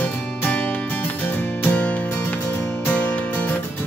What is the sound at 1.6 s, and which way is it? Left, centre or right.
Music, left.